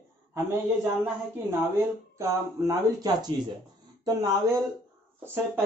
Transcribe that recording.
हमें ये जानना है कि नावेल क्या चीज़ है। तो नावेल से।